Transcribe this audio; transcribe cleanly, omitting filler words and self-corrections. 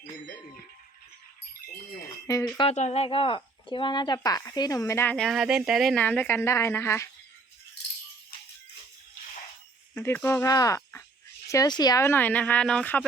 ก็ตอนแรกก็คิดว่าน่าจะปะพี่หนุ่มไม่ได้แล้วนะคะเล่นแต่เล่นน้ำด้วยกันได้นะคะ พี่โก้ก็ เสียวๆหน่อยนะคะ น้องเข้าไป